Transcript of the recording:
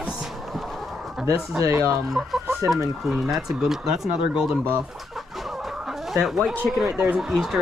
This is a cinnamon queen. That's another golden buff. That white chicken right there is an Easter.